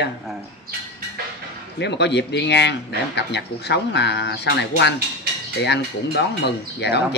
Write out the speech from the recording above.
Nếu mà có dịp đi ngang để em cập nhật cuộc sống mà sau này của anh thì anh cũng đón mừng và đón.